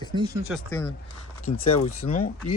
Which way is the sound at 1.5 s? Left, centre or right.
Left.